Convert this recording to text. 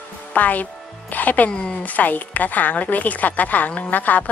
ไปให้เป็นใส่กระถางเล็กๆอีกกระถางหนึ่งนะคะ